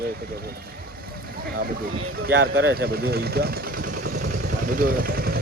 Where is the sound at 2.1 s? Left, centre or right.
Right.